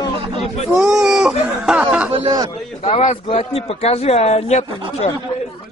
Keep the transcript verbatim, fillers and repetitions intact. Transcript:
Фу! Давай сглотни, покажи, а нету ничего.